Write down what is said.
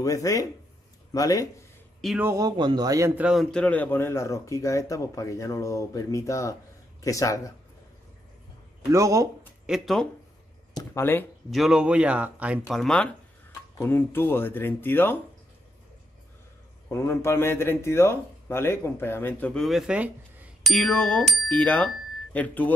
PVC, ¿vale? Y luego cuando haya entrado entero le voy a poner la rosquica esta, pues para que ya no lo permita que salga. Luego esto, ¿vale? Yo lo voy a empalmar con un tubo de 32, con un empalme de 32, ¿vale? Con pegamento PVC, y luego irá el tubo.